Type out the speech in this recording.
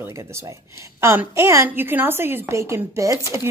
Really good this way. And you can also use bacon bits if you